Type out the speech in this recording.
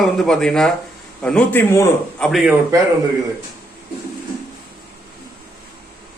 வந்து பார்த்தீங்கன்னா 103 அப்படிங்கிற ஒரு பேர் வந்திருக்குது.